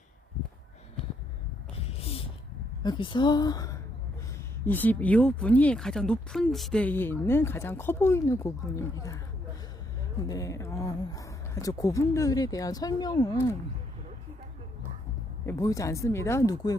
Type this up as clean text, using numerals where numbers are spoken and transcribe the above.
여기서 22호분이 가장 높은 지대에 있는 가장 커 보이는 고분입니다. 근데 아주 고분들에 대한 설명은 보이지 않습니다. 누구의